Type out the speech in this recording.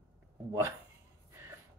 Why?